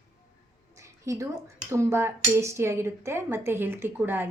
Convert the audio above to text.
ಇದು ತುಂಬ ಟೇಸ್ಟಿಯಾಗಿರುತ್ತೆ ಮತ್ತು ಹೆಲ್ತಿ ಕೂಡ.